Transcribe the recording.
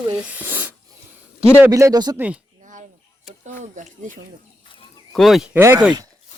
কি রে বিলাই দোষত নি? কই হে কই?